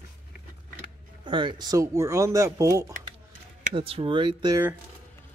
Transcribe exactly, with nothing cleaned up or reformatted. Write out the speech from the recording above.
All right, so we're on that bolt that's right there.